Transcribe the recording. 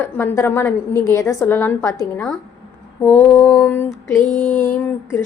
மந்திரமாக நீங்கள் எதை சொல்லலாம்னு பார்த்தீங்கன்னா, ஓம் க்ளீம்.